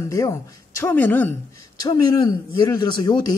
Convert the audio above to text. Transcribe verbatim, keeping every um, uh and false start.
데요. 처음에는 처음에는 예를 들어서 요.